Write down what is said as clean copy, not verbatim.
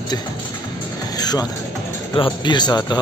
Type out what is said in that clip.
Bitti. Şu an rahat bir saat daha.